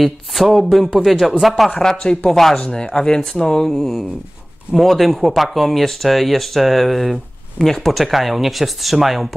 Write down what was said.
Co bym powiedział? Zapach raczej poważny, a więc no młodym chłopakom jeszcze niech poczekają, niech się wstrzymają.